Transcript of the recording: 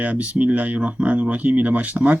Bismillahirrahmanirrahim ile başlamak.